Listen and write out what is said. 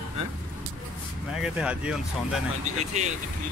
ہیں؟ میں کہیا ایتھے حاجی ہن سوندے نیں۔ ہاں جی، ایتھے۔